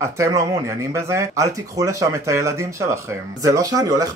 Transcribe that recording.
אתם לא מעוניינים בזה, אל תיקחו לשם את הילדים שלכם. זה לא שאני הולך.